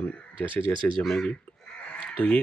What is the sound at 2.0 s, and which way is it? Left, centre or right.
Chicken, left.